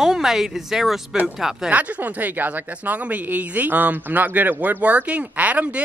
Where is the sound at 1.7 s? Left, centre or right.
Right.